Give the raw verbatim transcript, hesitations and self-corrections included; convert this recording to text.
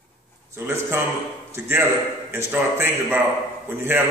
So let's come together and start thinking about when you have